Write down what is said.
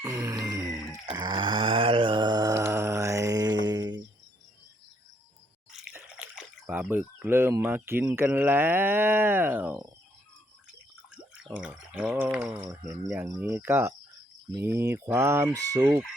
อร่อย ปลาบึกเริ่มมากินกันแล้ว โอ้โห เห็นอย่างนี้ก็มีความสุข